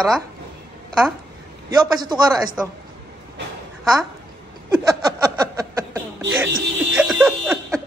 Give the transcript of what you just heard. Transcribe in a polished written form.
Cara? Ha? Yo, pa tu cara esto. Ha?